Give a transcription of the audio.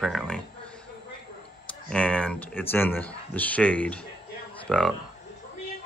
Apparently. And it's in the shade. It's about